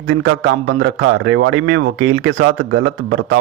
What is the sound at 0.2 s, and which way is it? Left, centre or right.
Speech, right.